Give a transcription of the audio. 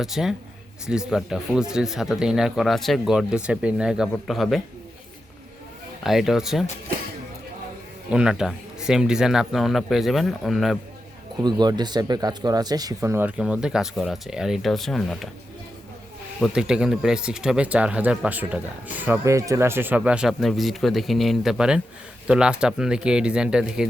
হচ্ছে স্লিভস পার্টটা, ফুল sleeves, হাতাতে inner করা আছে, গর্জিয়াস টাইপের ইনার কাপড়টা হবে। আর এটা হচ্ছে ওড়নাটা, সেম ডিজাইন আপনার ওড়না পেয়ে যাবেন। ওড়না খুবই গর্জিয়াস টাইপের কাজ করা আছে, শিফন ওয়ার্কের মধ্যে কাজ করা আছে। আর এটা হচ্ছে ওড়নাটা। প্রত্যেকটা কিন্তু প্রাইস ফিক্সড হবে 4500 টাকা। শপে চলে আসে, শপে আসে আপনি ভিজিট করে দেখে নিয়ে নিতে পারেন। তো লাস্ট আপনাদেরকে এই ডিজাইনটা দেখে।